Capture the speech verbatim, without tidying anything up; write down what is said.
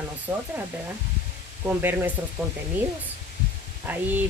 Nosotras, ¿verdad? Con ver nuestros contenidos. Ahí.